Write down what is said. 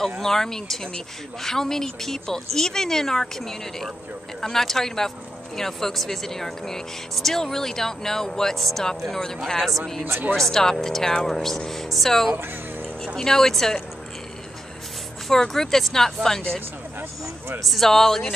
Alarming to me how many people, even in our community, I'm not talking about, folks visiting our community, still really don't know what Stop the Northern Pass means or Stop the Towers. So, it's for a group that's not funded, this is all,